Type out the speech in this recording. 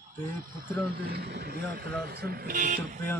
پئے پتراں دے ویاہ کراسن تے پتر پیاں۔